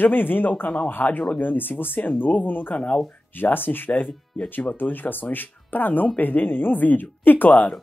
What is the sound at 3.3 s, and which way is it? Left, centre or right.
Speech, left.